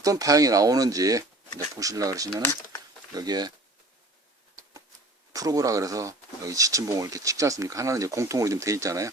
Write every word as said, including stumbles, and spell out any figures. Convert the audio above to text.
어떤 파형이 나오는지 이제 보실라 그러시면은 여기에 probe라 그래서 여기 지침봉을 이렇게 찍지 않습니까? 하나는 이제 공통으로 좀 돼 있잖아요.